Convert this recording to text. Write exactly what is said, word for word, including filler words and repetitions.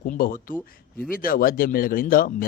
ಕುಂಭ ಹೊತ್ತು ವಿವಿಧ ವಾದ್ಯಮೇಳಗಳಿಂದ.